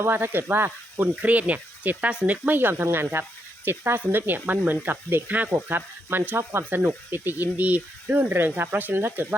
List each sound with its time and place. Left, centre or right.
0.0 s speech: right
1.1 s speech: right
5.3 s speech: right
5.6 s speech: right